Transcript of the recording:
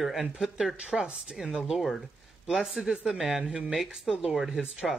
And put their trust in the Lord. Blessed is the man who makes the Lord his trust.